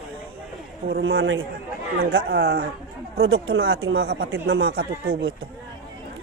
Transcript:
Puro mga produkto ng ating mga kapatid na mga katutubo ito.